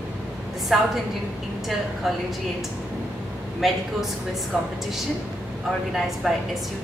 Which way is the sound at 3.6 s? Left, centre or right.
Centre.